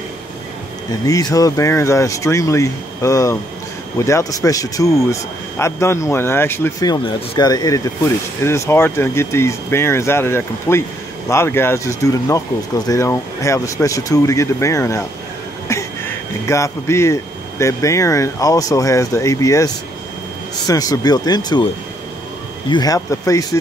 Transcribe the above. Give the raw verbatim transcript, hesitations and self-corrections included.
And these hub bearings are extremely, um, without the special tools. I've done one. I actually filmed it. I just gotta edit the footage. It is hard to get these bearings out of there complete. A lot of guys just do the knuckles 'cause they don't have the special tool to get the bearing out. And God forbid that bearing also has the A B S sensor built into it. You have to face it.